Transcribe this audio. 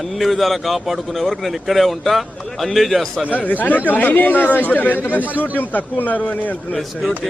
అన్ని విధాలా కాపాడుకునే వరకు నేను ఇక్కడే ఉంటా, అన్ని చేస్తాను. రెస్క్యూ టీం తక్కువ ఉన్నారు అని అంటున్నారు. రెస్క్యూ.